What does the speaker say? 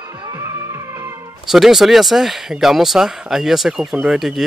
Shooting চলি আছে, গামোচা আহি আছে, খুব সুন্দৰ এটি গীত।